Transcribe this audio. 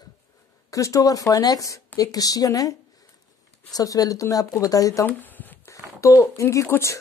Christopher phonics एक Christian है। सबसे पहले तो मैं आपको बता देता हूँ, तो इनकी कुछ